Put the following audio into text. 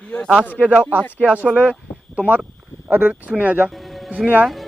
আজকে যাও, আজকে আসলে তোমার, আরে কিছু নিয়ে যা, কিছু নিয়ে আয়।